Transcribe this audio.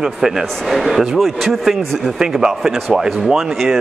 Of fitness. There's really two things to think about fitness-wise. One is